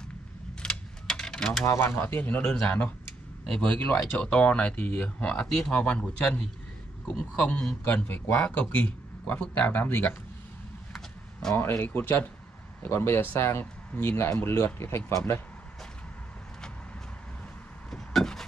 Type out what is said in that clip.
Nó hoa văn họa tiết thì nó đơn giản thôi. Đây, với cái loại chậu to này thì họa tiết hoa văn của chân thì cũng không cần phải quá cầu kỳ, quá phức tạp làm gì cả. Đó, đây là cái cuốn chân. Còn bây giờ sang nhìn lại một lượt cái thành phẩm đây.